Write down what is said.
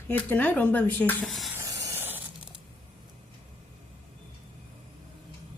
ஏற்றுனா ரொம்ப விசேஷம்.